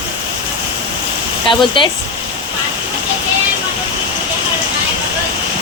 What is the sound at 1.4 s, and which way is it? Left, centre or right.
Speech, left.